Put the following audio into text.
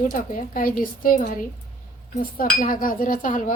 टाकूया. काय दिसतोय भारी मस्त आपला हा गाजराचा हलवा.